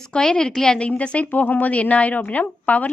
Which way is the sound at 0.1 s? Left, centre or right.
Centre.